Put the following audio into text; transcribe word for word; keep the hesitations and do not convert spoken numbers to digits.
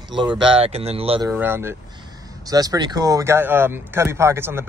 Lower back and then leather around it. So that's pretty cool. We got um, cubby pockets on the